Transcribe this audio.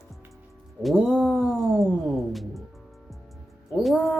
Ooh. Ooh.